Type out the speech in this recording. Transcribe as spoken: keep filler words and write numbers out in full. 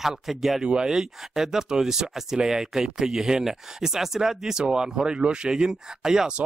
Xal ka gaari waayey ee dartood isu casilay ay qayb ka yihiin. Iscasilaadiisa oo aan horey loo sheegin ayaa soo.